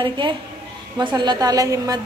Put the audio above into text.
के बस अल्लाह ताला हिम्मत।